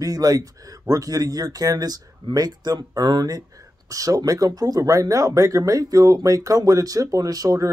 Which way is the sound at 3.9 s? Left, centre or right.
Right.